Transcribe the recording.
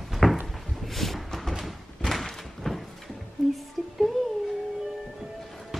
Mr. B.